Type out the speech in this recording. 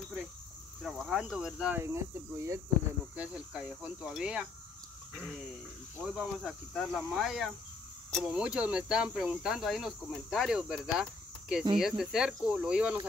Siempre trabajando, ¿verdad? En este proyecto de lo que es el callejón todavía. Hoy vamos a quitar la malla. Como muchos me estaban preguntando ahí en los comentarios, ¿verdad? Que si este cerco lo íbamos a